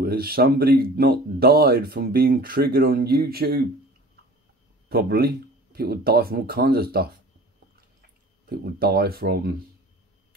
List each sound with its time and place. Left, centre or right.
0.0 s speech: right
4.8 s speech: right
8.5 s speech: right